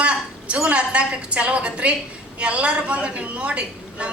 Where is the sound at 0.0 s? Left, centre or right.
Right.